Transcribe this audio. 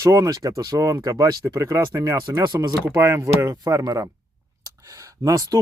Тушоночка, тушонка, бачите, прекрасне м'ясо. М'ясо ми закупаємо в фермера. Наступне.